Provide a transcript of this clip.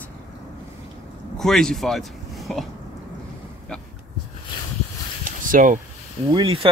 Crazy fight. Yeah. So, really fast.